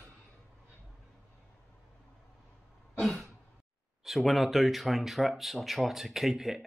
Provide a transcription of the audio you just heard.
So when I do train traps, I try to keep it